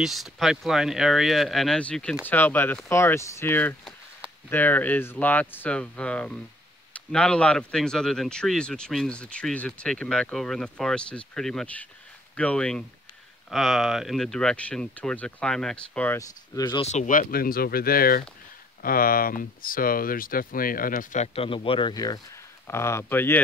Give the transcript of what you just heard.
East Pipeline area, and as you can tell by the forest here, there is lots of, not a lot of things other than trees, which means the trees have taken back over and the forest is pretty much going in the direction towards a climax forest. There's also wetlands over there, so there's definitely an effect on the water here. But yeah,